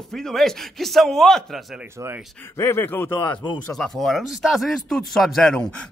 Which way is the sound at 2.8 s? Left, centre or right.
Left.